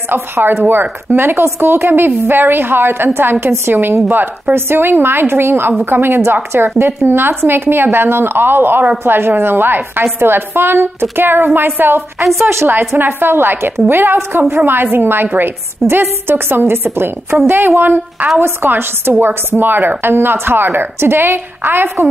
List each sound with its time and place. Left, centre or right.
0.1 s a woman's voice: right